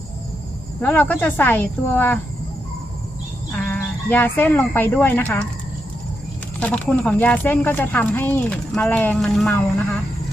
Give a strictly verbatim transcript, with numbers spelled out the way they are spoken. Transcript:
แล้วเราก็จะใส่ตัว ยาเส้นลงไปด้วยนะคะ สรรพคุณของยาเส้นก็จะทำให้แมลงมันเมานะคะ